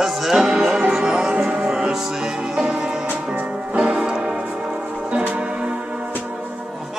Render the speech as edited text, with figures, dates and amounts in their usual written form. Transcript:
Have no controversy.